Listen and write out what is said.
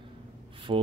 Full